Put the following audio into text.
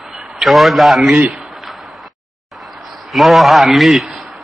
ဒေါသမီး၊ မောဟမီး၊